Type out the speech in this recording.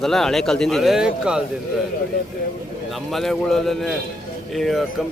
ಹಳೆ ಕಾಲದಿಂದ ಇದೆ. ಹಳೇ ಕಾಲದಿಂದ ಇದೆ. ನಮ್ಮ ಮನೆಗಳಲ್ಲೇ ಈಗ.